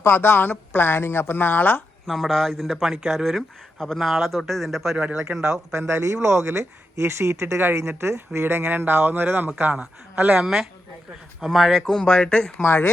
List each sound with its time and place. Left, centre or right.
0.0 s speech: left
1.0 s speech: left
2.0 s speech: centre
3.2 s speech: centre
5.5 s speech: right
7.4 s speech: right
7.8 s speech: right
10.3 s speech: centre
11.8 s speech: centre